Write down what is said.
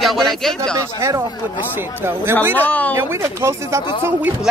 Y'all what I gave y'all. Bitch head off with the shit though. And we the closest out the two. We black.